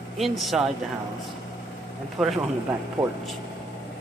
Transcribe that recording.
Inside the house and put it on the back porch.